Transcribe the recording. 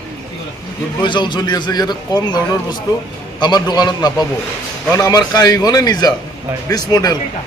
Good boy চাউল চলি আছে। ইয়াতে কম ধৰণৰ বস্তু আমাৰ দোকানত নাপাব, কাৰণ আমাৰ কাঁহীখনে নিজা ডিছ মডেল।